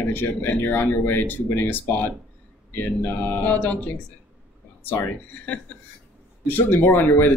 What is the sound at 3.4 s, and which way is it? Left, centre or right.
Speech, left.